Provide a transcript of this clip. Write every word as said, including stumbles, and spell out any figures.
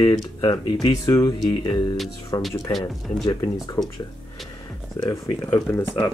Um, Ebisu, he is from Japan and Japanese culture. So if we open this up,